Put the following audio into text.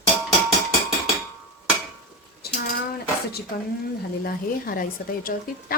छान असं चिकन झालेलं आहे. हा राईस आता याच्यावरती.